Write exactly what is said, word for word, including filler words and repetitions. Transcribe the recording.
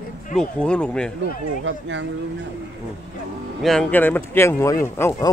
ลูกผู้หรือลูกเมีย ลูกผู้ครับยางลูกเนี่ย ยางแค่ไหนมันแกล้งหัวอยู่ เอ้าเอ้า